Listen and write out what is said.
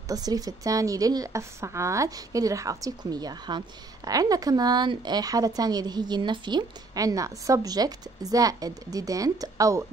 التصريف الثاني للأفعال يلي راح أعطيكم إياها. عندنا كمان حالة تانية اللي هي النفي، عندنا subject زائد didn't أو.